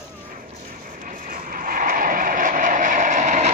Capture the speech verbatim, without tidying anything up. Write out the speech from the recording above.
(no speech)